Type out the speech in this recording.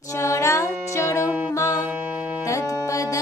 চরাচরম মা তৎপদ।